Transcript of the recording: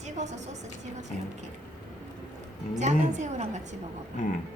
찍어서 소스 찍어서 이렇게 작은 새우랑 같이 먹어.